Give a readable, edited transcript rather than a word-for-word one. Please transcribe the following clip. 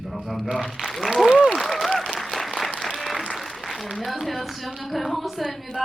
감사합니다. 네, 안녕하세요. 지영 역할의 황우사입니다.